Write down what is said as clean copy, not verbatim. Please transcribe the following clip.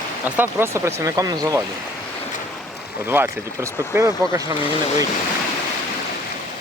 А став просто працівником на заводі. У 20, і перспективи поки що мені не видні.